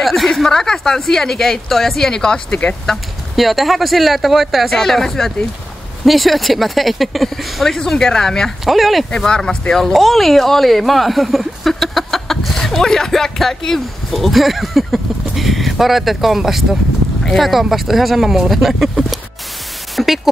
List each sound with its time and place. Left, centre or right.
0.0 s a sound: centre
0.3 s speech: centre
3.3 s speech: centre
7.7 s speech: centre
8.6 s speech: centre
9.5 s speech: centre
9.9 s speech: centre
14.1 s speech: centre
20.0 s static: centre